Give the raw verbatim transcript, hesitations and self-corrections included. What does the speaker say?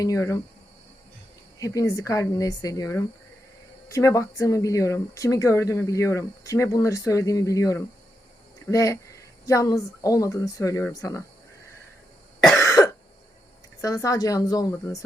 Güveniyorum. Hepinizi kalbimde hissediyorum. Kime baktığımı biliyorum. Kimi gördüğümü biliyorum. Kime bunları söylediğimi biliyorum. Ve yalnız olmadığını söylüyorum sana. Sana sadece yalnız olmadığını.